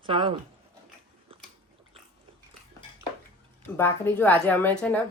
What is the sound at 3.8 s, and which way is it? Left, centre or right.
A woman's voice, centre.